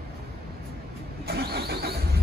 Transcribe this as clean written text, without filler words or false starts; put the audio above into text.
(no speech)